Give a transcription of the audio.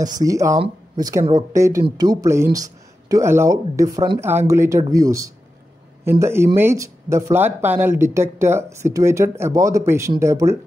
C-arm which can rotate in two planes to allow different angulated views. In the image, the flat panel detector situated above the patient table.